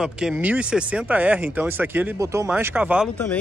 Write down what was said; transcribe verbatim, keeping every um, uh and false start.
Porque é mil e sessenta R, então isso aqui ele botou mais cavalo também.